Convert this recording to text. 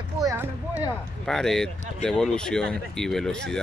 Pared, devolución y velocidad.